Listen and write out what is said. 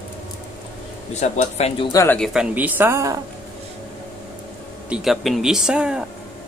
Bisa buat fan juga lagi, fan bisa, 3 pin bisa.